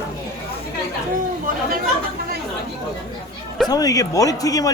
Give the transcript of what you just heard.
사모님 이게 머리튀김.